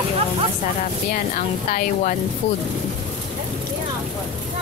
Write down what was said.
Masarap yan ang Taiwan food.